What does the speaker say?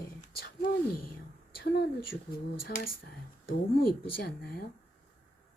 1,000원이에요. 1,000원을 주고 사왔어요. 너무 이쁘지 않나요?